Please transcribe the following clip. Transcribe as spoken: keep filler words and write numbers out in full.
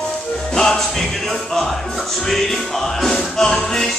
I'm speaking of pie, sweetie pie, only.